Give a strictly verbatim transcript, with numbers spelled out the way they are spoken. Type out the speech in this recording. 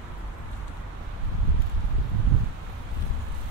(no speech)